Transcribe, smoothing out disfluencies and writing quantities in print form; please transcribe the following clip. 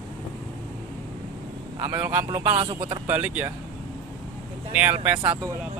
Nah, menurunkan penumpang langsung putar balik ya. Ini LP1.